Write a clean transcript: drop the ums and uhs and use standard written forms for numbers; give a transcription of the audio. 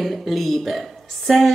Liebe.